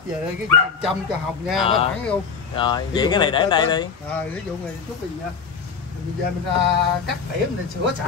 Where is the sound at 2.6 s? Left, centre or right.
Centre.